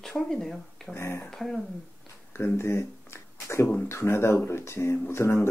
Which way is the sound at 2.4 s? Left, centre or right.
Left.